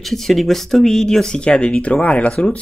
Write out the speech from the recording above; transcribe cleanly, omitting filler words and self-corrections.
L'esercizio di questo video si chiede di trovare la soluzione.